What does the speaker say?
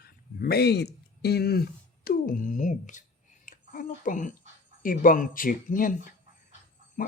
Mate in two moves. Ano pang ibang check niyan?